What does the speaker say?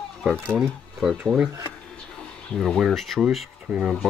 520, 520. You got a winner's choice between a